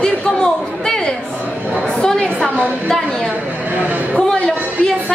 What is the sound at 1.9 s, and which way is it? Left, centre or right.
Chatter, centre.